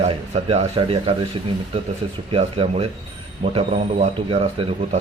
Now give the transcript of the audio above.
आहे. सध्या आषाढी एकादशीनिमित्त तसेच सुट्टी असल्यामुळे मोठ्या प्रमाणात वाहतूक या रस्त्याने होत.